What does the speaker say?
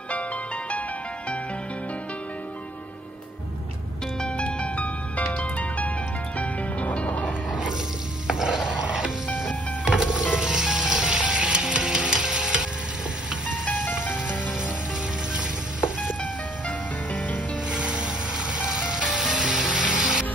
(no speech)